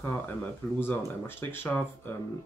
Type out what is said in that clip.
Einmal Pelusa und einmal Strickschaf.